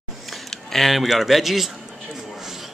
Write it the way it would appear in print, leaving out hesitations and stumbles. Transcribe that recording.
And we got our veggies.